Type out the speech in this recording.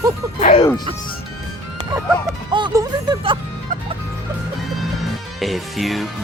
아유, 씨. 어, 너무 생겼다. A few.